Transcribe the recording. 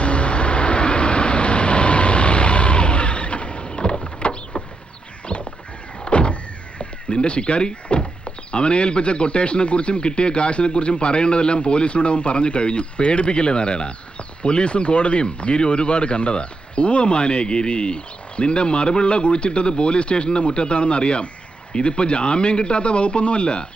നിന്റെ ശിക്കാരി അവനെ ഏൽപ്പിച്ച കൊട്ടേഷനെ കുറിച്ചും കിട്ടിയ കാശിനെ കുറിച്ചും പറയേണ്ടതെല്ലാം പോലീസിനോട് അവൻ പറഞ്ഞു കഴിഞ്ഞു. പേടിപ്പിക്കില്ലേ നാരായണ, പോലീസും കോടതിയും ഗിരി ഒരുപാട് കണ്ടതാ. ഉവ്വ മാനേ ഗിരി, നിന്റെ മറുപിള്ള കുഴിച്ചിട്ടത് പോലീസ് സ്റ്റേഷന്റെ മുറ്റത്താണെന്ന് അറിയാം. ഇതിപ്പോ ജാമ്യം കിട്ടാത്ത വകുപ്പൊന്നുമല്ല.